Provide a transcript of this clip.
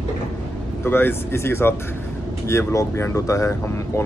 तो गाइज़ इसी के साथ ये व्लॉग भी एंड होता है। हम।